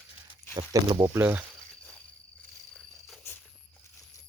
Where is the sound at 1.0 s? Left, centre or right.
Right.